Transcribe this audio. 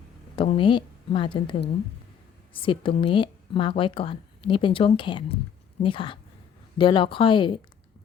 ตรงนี้มาจนถึง10ตรงนี้ mark ไว้ก่อน นี่เป็นช่วงแขนนี่ค่ะ เดี๋ยวเราค่อย